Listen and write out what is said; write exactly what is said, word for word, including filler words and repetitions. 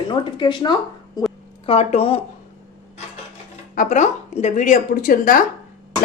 நோட்டிஃபிகேஷனும் உங்களுக்கு காட்டும். அப்புறம் இந்த வீடியோ பிடிச்சிருந்தா.